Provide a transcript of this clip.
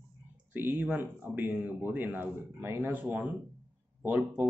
So even அப்படிங்கும்போது என்ன ஆகுது? Minus one whole power.